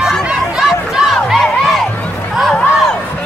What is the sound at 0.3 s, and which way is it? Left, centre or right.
Crowd, centre.